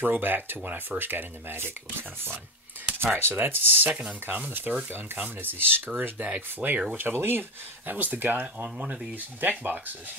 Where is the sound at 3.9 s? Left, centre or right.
Right.